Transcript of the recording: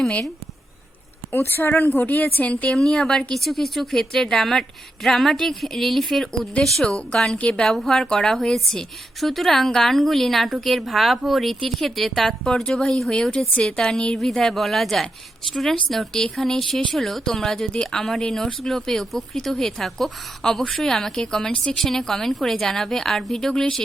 এর উৎসারণ ঘটিয়েছেন, তেমনি আবার কিছু কিছু ক্ষেত্রে ড্রামাটিক রিলিফের উদ্দেশ্যেও গানকে ব্যবহার করা হয়েছে। সুতরাং গানগুলি নাটকের ভাব ও রীতির ক্ষেত্রে তাৎপর্যবাহী হয়ে উঠেছে, তা নির্দ্বিধায় বলা যায়। স্টুডেন্টস, নোটটি এখানেই শেষ হলো। তোমরা যদি আমার এই নোটসগুলো পেয়ে উপকৃত হয়ে থাকো, অবশ্যই আমাকে কমেন্ট সেকশনে কমেন্ট করে জানাবে। আর ভিডিওগুলি